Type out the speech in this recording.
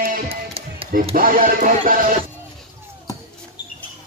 Dibayar kontan oleh.